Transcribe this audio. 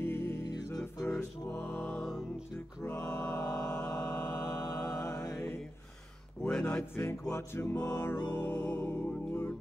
The first one to cry when I think what tomorrow.